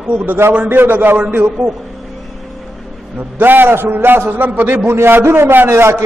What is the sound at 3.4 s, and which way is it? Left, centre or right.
A man's voice, right.